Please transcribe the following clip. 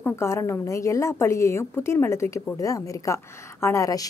காரணம்னு எல்லா பழியையும் புதின் மேல தூக்கி போடுது அமெரிக்கா. ஆனா ரஷ்யா